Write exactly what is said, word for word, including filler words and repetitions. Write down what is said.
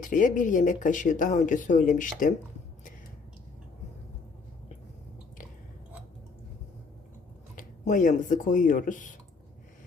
Bir yemek kaşığı daha önce söylemiştim. Mayamızı koyuyoruz.